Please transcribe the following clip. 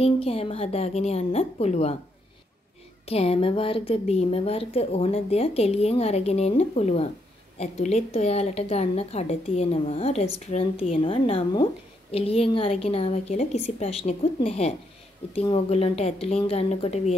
කෑම හදාගෙන යන්නත් පුළුවන්. කෑම වර්ග, බීම වර්ග ඕන දෙයක් එළියෙන් අරගෙන එන්න පුළුවන්. ඇතුලෙත් ඔයාලට ගන්න කඩ තියෙනවා, රෙස්ටොරන්ට් තියෙනවා. නමුත් එළියෙන් අරගෙන ආවා කියලා කිසි ප්‍රශ්නෙකුත් නැහැ. ඉතින් ඔයගොල්ලන්ට ඇතුලෙන් ගන්නකොට.